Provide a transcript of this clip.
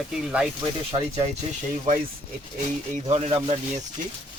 কি লাইট ওয়েটের শাড়ি চাইছে, সেই ওয়াইজ এই ধরনের আমরা নিয়ে এসেছি।